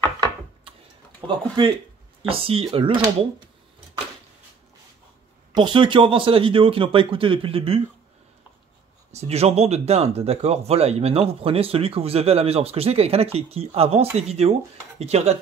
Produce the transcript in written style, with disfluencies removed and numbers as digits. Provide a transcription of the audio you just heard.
On va couper ici le jambon. Pour ceux qui ont avancé la vidéo, qui n'ont pas écouté depuis le début, c'est du jambon de dinde, d'accord? Voilà, et maintenant vous prenez celui que vous avez à la maison. Parce que je sais qu'il y en a qui avancent les vidéos et qui regardent.